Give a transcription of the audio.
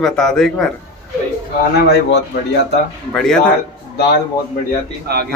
बता दो एक बार। भाई, खाना भाई बहुत बढ़िया था। बढ़िया था? दाल बहुत बढ़िया थी।